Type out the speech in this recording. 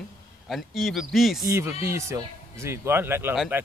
An evil beast. Evil beast, yo. See it, go on, like.